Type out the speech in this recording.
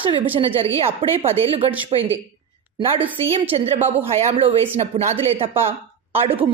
విభజన జరిగి అప్పుడే 10 ఏళ్లు గడిచిపోయింది. నాడు సీఎం చంద్రబాబు హయాంలో వేసిన పునాదులే తప్ప అడుగు.